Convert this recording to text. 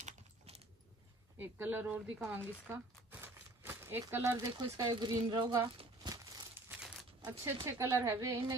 एक कलर और दिखाऊंगी इसका, एक कलर देखो इसका, ये ग्रीन रहेगा। अच्छे अच्छे कलर है वे, इन्हें।